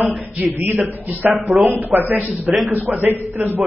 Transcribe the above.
De vida, de estar pronto, com as vestes brancas, com azeite transbordante.